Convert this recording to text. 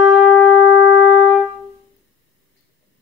(no speech)